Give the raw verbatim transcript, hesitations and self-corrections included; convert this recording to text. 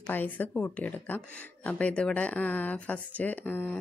Spice കൂട്ടിയെടുക്കാം. അപ്പോൾ ഇതിവിടെ first.